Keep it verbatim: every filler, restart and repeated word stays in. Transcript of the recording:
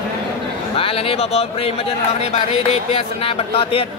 បាទឥឡូវនេះបងប្អូនប្រិយមិត្តយើងទាំងអស់គ្នាបាទរីករាយទស្សនាបន្តទៀត។